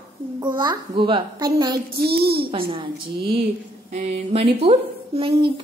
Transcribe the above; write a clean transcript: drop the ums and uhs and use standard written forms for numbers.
Goa. Goa. Panaji. Panaji. And Manipur? Manipur.